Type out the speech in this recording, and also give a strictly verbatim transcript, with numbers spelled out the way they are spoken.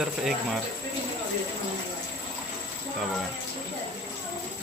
सिर्फ एक मार. हा बघा.